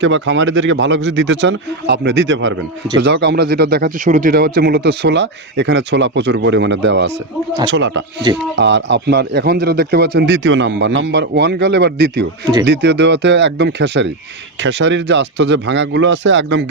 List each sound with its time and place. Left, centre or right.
0.0 s speech: right